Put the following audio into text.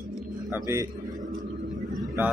अभी।